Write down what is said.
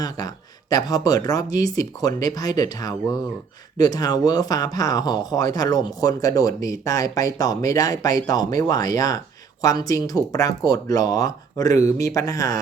กอะแต่พอเปิดรอบ 20 คนได้ไพ่ The Tower The Tower ฟ้าผ่าหอคอยถล่มคนกระโดดหนีตายไปต่อไม่ได้ไปต่อไม่ไหวอะความจริงถูกปรากฏหรอ หรือมีปัญหา